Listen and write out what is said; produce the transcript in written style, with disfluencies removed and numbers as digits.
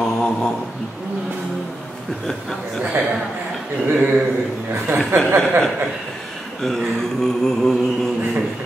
ม